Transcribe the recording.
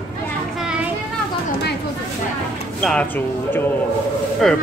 打开。蜡烛怎么帮你做准备？蜡烛就2。